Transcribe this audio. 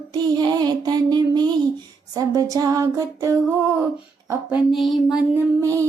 है तन में, सब जागत हो अपने मन में।